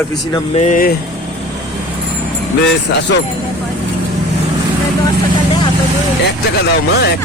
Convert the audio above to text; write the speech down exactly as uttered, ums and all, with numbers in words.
পিসি নামবে। বেশ, আসো। এক টাকা দাও মা, এক।